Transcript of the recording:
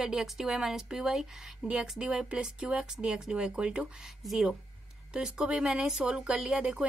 Dx dy minus py dx dy plus qx dx dy equal to 0। तो इसको भी मैंने सोल्व कर लिया। देखो।